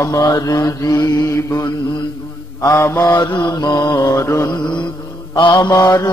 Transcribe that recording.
আমার জীবন, আমার মরণ, আমার।